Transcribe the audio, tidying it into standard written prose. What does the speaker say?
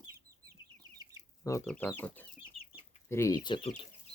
От отак от гріється тут.